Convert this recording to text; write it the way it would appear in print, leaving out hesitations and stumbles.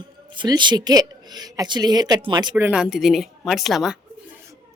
Full ಶೆಕೆ. Actually hair cut ಮಾಡಿಸ್ಬಿಡೋಣ ಅಂತಿದ್ದೀನಿ, ಮಾಡಿಸ್ಲಾಮಾ?